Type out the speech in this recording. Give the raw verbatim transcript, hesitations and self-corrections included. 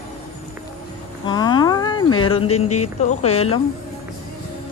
Ay, meron din dito. Okay lang.